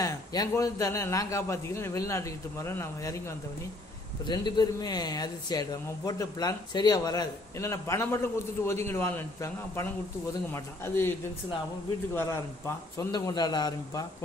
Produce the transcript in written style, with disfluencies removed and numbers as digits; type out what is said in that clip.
என் குழந்தை தானே, நான் காப்பாற்றிக்கிறேன், வெளிநாட்டுக்கிட்டு போகிறேன், நான் இறங்கி வந்தவனே. இப்போ ரெண்டு பேருமே அதிர்ச்சி ஆகிடுவாங்க. அவன் போட்ட பிளான் சரியாக வராது. என்னென்ன பணம் மட்டும் கொடுத்துட்டு ஒதுங்கிடுவான்னு நினைப்பாங்க. அவன் பணம் கொடுத்து ஒதுங்க மாட்டான். அது டென்ஷன் ஆகும். வீட்டுக்கு வர ஆரம்பிப்பான், சொந்தம் கொண்டாட ஆரம்பிப்பான்.